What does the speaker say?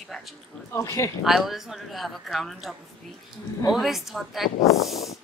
Pageant girl. Okay. I always wanted to have a crown on top of me. Always thought that.